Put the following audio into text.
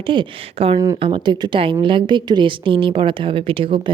কারণ আমার তো একটু টাইম লাগবে, একটু রেস্ট নিয়ে নিয়ে পড়াতে হবে, পিঠে খুব।